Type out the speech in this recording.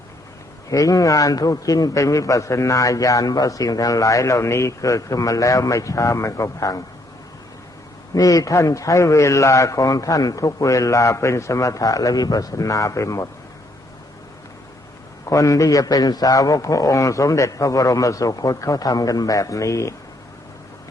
เห็นงานทุกชิ้นเป็นวิปัสสนาญาณว่าสิ่งทั้งหลายเหล่านี้เกิดขึ้นมาแล้วไม่ช้ามันก็พัง นี่ท่านใช้เวลาของท่านทุกเวลาเป็นสมถะและวิปัสสนาไปหมด คนที่จะเป็นสาวกขององค์สมเด็จพระบรมสุคตเขาทำกันแบบนี้